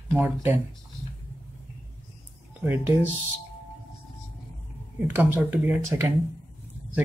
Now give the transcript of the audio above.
mod 10. So it comes out to be at second